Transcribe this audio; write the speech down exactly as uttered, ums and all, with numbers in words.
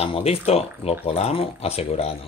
Estamos listos, lo colamos asegurado.